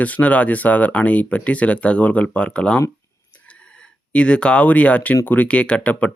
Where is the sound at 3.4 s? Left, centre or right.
Centre.